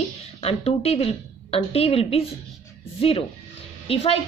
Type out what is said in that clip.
And 2t will and t will be 0. If I